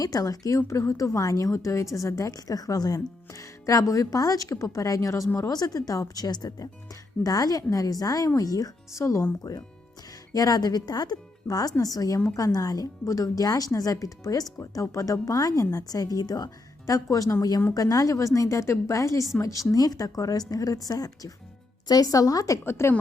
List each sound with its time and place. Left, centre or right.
0.0 s a woman's voice: left
5.4 s speech: left
9.5 s speech: left
16.8 s a woman's voice: left
19.7 s speech: left
22.6 s a woman's voice: left